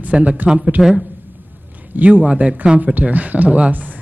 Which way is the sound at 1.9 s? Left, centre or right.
Right.